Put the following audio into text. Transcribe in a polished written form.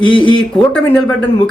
ఈ కూటమి నిలబెట్టడానికి ముఖ్య